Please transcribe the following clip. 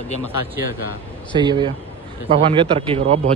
दिया massage chair का। सही है भैया, भगवान के तरक्की करो आप बहुत।